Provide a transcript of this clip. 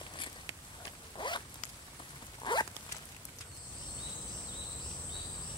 (no speech)